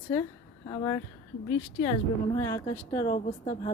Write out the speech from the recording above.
আবার বৃষ্টি আসবে মনে হয়, আকাশটার অবস্থা ভালো।